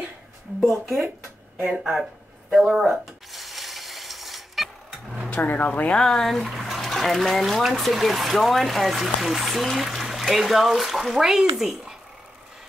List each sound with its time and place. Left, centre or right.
0.8 s speech: right
1.6 s speech: centre
2.8 s dishes: centre
5.3 s speech: left
5.9 s speech: centre